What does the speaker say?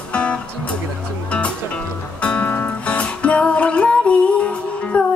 노란 머리.